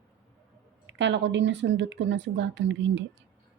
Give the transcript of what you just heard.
Kala ko din nasundot ko, nasugatan ko, hindi.